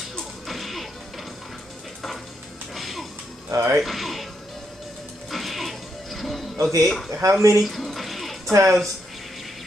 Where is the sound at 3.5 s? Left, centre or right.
Right.